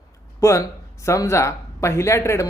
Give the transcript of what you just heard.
पण समजा पहिल्या ट्रेड.